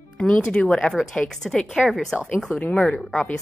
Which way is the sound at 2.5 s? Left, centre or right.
Left.